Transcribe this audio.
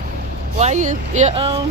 Why you